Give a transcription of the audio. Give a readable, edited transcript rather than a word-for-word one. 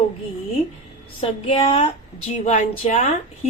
योगी सगळ्या जीवांच्या.